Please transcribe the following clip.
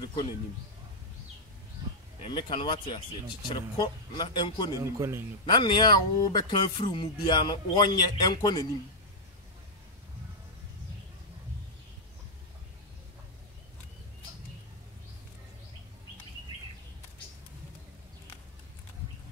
Kɔ n'anim. Nea meka no wate aseɛ? Kyekyere kɔ na ɛnkɔ n'anim. Na nea wobɛka afiri mu biara no wɔnyɛ ɛnkɔ n'anim.